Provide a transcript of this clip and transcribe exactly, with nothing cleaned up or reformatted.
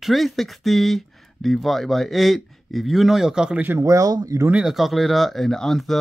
three sixty divided by eight. If you know your calculation well, you don't need a calculator, and the answer